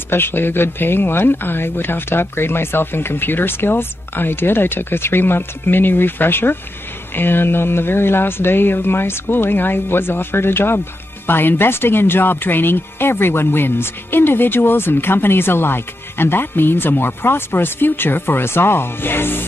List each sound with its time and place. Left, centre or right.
0.1 s speech: left